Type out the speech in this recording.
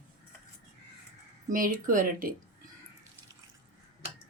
മെഴുക്ക് പുരട്ടി.